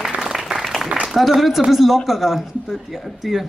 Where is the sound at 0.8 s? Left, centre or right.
Right.